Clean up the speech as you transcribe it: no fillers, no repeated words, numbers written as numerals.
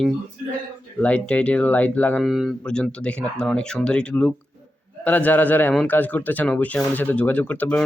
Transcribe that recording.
Light টাইটের light লাগান পর্যন্ত দেখেন আপনারা অনেক সুন্দর একটি লুক। তারা যারা যারা এমন কাজ করতে চান অবশ্যই আমাদের সাথে যোগাযোগ করতে পারবেন।